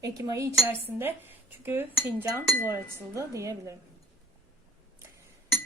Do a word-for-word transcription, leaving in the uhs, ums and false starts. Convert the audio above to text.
Ekim ayı içerisinde. Çünkü fincan zor açıldı diyebilirim.